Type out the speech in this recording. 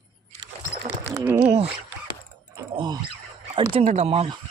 അടിച്ചിട്ടുണ്ടോ?